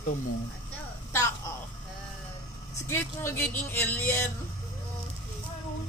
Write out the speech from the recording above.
Mo. Tao. Sige, kung magiging alien.